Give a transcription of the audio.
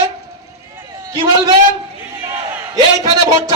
কি বলবেন? এইখানে ভোট।